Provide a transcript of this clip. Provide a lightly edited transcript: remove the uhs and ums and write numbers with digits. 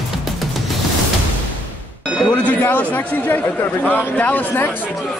You want to do Dallas next, EJ? Dallas next?